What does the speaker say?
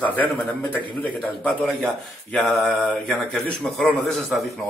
Τα δένουμε, να μην μετακινούνται κτλ. Τώρα για να κερδίσουμε χρόνο δεν σας τα δείχνω.